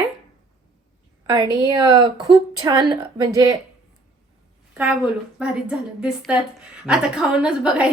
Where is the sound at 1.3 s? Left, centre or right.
Centre.